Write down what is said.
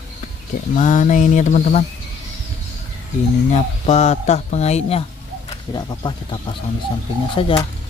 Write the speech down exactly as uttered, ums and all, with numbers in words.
Kayak mana ini ya teman-teman? Ininya patah pengaitnya. Tidak apa-apa, kita pasang di sampingnya saja.